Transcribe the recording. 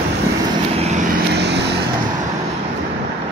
(no speech)